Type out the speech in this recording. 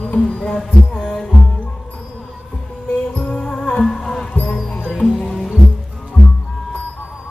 รักฉัน ไม่ว่าเขากันหรือ